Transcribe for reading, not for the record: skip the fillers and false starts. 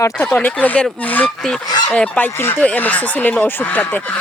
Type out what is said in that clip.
অর্থাৎ অনেক রোগের মুক্তি পাই কিন্তু অ্যামক্সিসিলিন ওষুধটাতে।